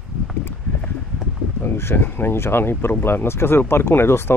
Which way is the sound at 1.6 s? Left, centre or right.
Left.